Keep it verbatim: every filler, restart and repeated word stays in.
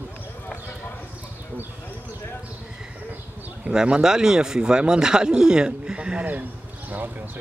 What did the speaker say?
Vai mandar a linha, filho. Vai mandar a linha. Não, tem um.